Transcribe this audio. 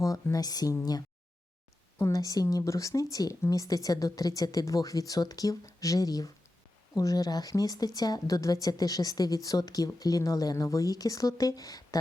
Насіння. У насінні брусниці міститься до 32% жирів. У жирах міститься до 26% ліноленової кислоти та